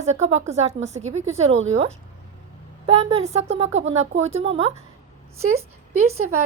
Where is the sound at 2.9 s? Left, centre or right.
Right.